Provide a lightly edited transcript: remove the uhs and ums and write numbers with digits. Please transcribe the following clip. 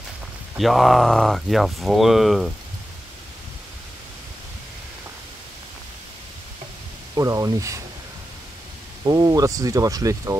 Ja, jawohl. Oder auch nicht. Oh, das sieht aber schlecht aus.